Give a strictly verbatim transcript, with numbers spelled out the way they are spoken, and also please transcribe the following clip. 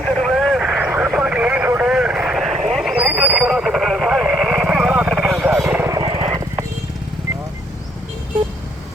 தெருவு, திருப்பாண்டி main road. நேற்று night வச்சு வேலை பார்த்துட்டு சார். இன்னைக்கு வேலை பார்த்துட்டு சார்.